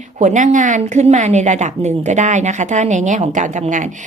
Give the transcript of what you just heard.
หัวหน้างานขึ้นมาในระดับหนึ่งก็ได้นะคะ ถ้าในแง่ของการทำงาน